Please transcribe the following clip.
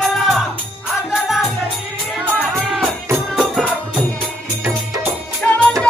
आता लागली.